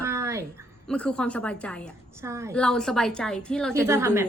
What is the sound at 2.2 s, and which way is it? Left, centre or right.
Speech, centre.